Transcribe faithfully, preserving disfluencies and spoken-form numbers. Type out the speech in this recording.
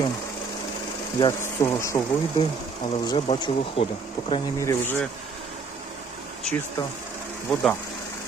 Як з цього що вийде, але вже бачу, виходить. По крайній мірі, вже чиста вода.